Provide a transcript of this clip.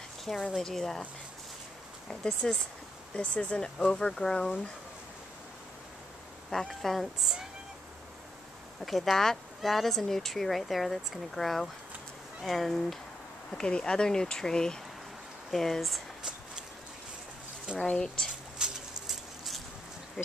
Can't really do that. All right, this is an overgrown back fence. Okay, that is a new tree right there that's going to grow. And okay, the other new tree is right.